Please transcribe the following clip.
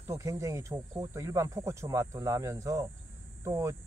또 굉장히 좋고 또 일반 풋고추 맛도 나면서 또.